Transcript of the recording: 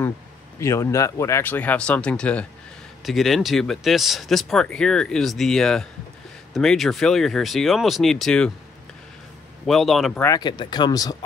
You know, nut would actually have something to get into, but this part here is the major failure here. So you almost need to weld on a bracket that comes